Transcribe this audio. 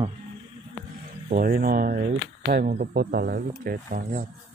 Tuổi nó thay một cái bốt tàu lấy cái chế tàu nhá.